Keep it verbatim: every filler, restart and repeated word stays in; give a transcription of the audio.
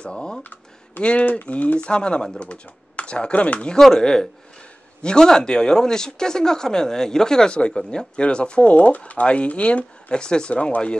그래서 일, 이, 삼 하나 만들어 보죠. 자, 그러면 이거를 이건 안 돼요. 여러분들이 쉽게 생각하면 이렇게 갈 수가 있거든요. 예를 들어서 for i in xs랑.